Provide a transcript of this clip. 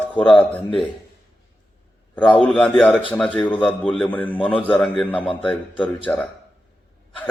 खोरा धंदे. राहुल गांधी आरक्षणाच्या विरोधात बोलले म्हणून मनोज जरांगेंना म्हणताय उत्तर विचारा.